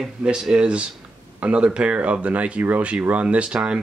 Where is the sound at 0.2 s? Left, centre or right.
Centre.